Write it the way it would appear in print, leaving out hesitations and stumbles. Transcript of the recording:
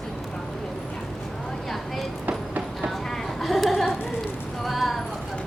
ของเราก็เยอะเหมือนกัน ก็อยากให้ ใช่ค่ะ เพราะว่าบอกก่อน